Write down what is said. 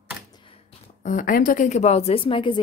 I am talking about this magazine.